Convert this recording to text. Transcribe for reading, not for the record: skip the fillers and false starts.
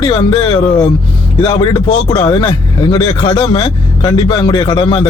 வந்து ஒரு இதாக விட்டுட்டு போகக்கூடாது. என்ன எங்களுடைய கடமை, கண்டிப்பாக எங்களுடைய கடமை அந்த.